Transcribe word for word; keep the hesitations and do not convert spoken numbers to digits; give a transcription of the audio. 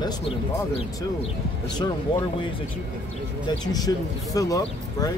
Mess with and bother until there's certain waterways that you that you shouldn't fill up, right?